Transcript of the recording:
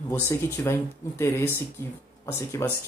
Você que tiver interesse, que você que vai assistir.